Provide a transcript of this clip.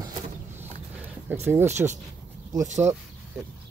Next thing, this just lifts up. It